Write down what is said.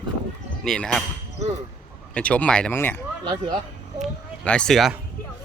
นี่นะครับ เป็นโฉมใหม่แล้วมั้งเนี่ย ลายเสือ ลายเสือ